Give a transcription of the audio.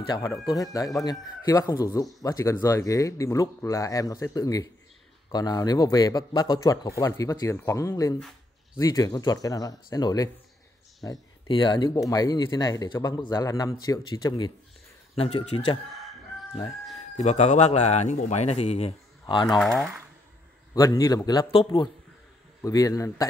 Trạng hoạt động tốt hết đấy các bác nhé. Khi bác không sử dụng, bác chỉ cần rời ghế đi một lúc là em nó sẽ tự nghỉ. Còn nếu mà về bác có chuột hoặc có bàn phím, bác chỉ cần khoắng lên, di chuyển con chuột cái là nó sẽ nổi lên. Đấy. Thì những bộ máy như thế này để cho bác mức giá là 5.900.000, 5.900.000. Đấy. Thì báo cáo các bác là những bộ máy này thì nó gần như là một cái laptop luôn. Bởi vì tại